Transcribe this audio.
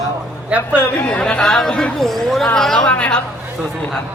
แรปเปอร์พี่หมูนะครับ พี่หมูนะครับ แล้วว่าไงครับ สู้ๆครับ